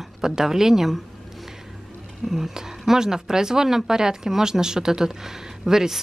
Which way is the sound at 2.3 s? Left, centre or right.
Centre.